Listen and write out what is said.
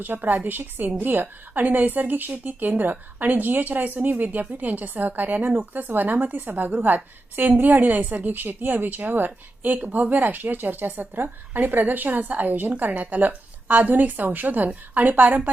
प्रादेशिक सेंद्रिय आणि नैसर्गिक शेती केंद्र आणि GH Raisoni विद्यापीठ यांच्या सहकार्यानं नुकतंच वनामती सभागृहात सेंद्रिय आणि नैसर्गिक शेती या विषयावर एक भव्य राष्ट्रीय चर्चासत्र आणि प्रदर्शनाचं आयोजन करण्यात आलं. आधुनिक संशोधन आणि पारंपरिक.